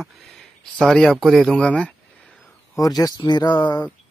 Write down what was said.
सारी आपको दे दूंगा मैं। और जस्ट मेरा।